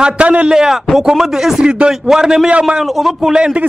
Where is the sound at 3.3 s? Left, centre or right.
Centre.